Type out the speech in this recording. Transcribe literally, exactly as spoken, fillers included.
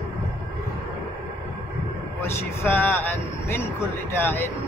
Wa shifaan min kulli da'in.